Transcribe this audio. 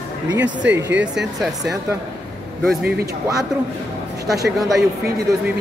Linha CG 160 2024. Está chegando aí o fim de 2024.